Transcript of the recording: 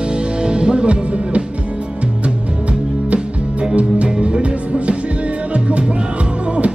Najbolj na zemljo. In jaz pršili enako prav.